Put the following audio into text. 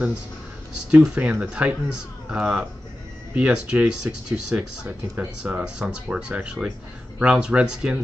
Stu Fan, the Titans. BSJ 626, I think that's Sun Sports actually. Browns, Redskins.